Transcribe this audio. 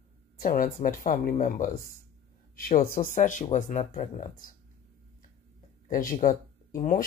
Terrence met family members. She also said she was not pregnant. Then she got emotional.